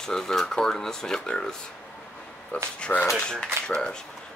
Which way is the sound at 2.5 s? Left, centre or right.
Left.